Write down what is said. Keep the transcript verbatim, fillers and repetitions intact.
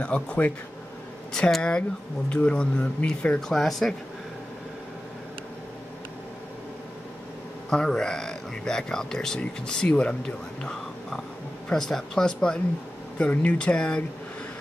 A quick tag. We'll do it on the MiFare Classic. Alright, let me back out there so you can see what I'm doing. Uh, press that plus button, go to new tag.